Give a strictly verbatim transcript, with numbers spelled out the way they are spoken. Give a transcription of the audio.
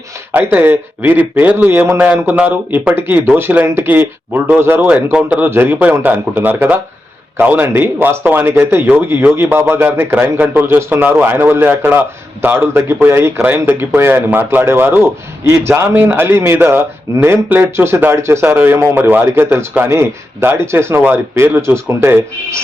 అయితే వీరి పేర్లు ఏమున్నాయనుకున్నారు? ఇప్పటికీ దోషుల ఇంటికి బుల్డోజరు, ఎన్కౌంటర్లు జరిగిపోయి ఉంటాయి అనుకుంటున్నారు కదా. కావునండి, వాస్తవానికైతే యోగి యోగి బాబా గారిని క్రైమ్ కంట్రోల్ చేస్తున్నారు, ఆయన వల్లే అక్కడ దాడులు తగ్గిపోయాయి, క్రైమ్ తగ్గిపోయాయని మాట్లాడేవారు ఈ జామీన్ అలీ మీద నేమ్ ప్లేట్ చూసి దాడి చేశారో ఏమో మరి వారికే తెలుసు. కానీ దాడి చేసిన వారి పేర్లు చూసుకుంటే.